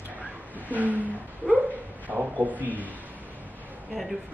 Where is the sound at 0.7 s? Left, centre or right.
Right.